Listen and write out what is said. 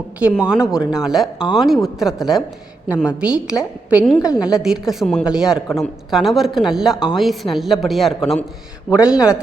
முக்கியமான ஒரு நாளை ஆனி உத்திரத்தில் நம்ம வீட்டில் பெண்கள் நல்ல தீர்க்க சுமங்கலியாக இருக்கணும், கணவருக்கு நல்ல ஆயுஸ் நல்லபடியாக இருக்கணும், உடல் நலத்தை.